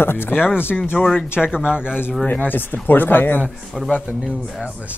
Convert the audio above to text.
If you haven't seen Touareg, check them out, guys. They're very nice. It's the Porsche Cayenne. What about the new Atlas?